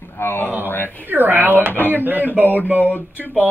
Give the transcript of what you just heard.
Oh, Rick. You're out. Be in mode. Two balls.